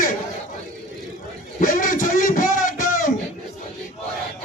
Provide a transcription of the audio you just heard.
என்று சொல்லி போராட்டம்.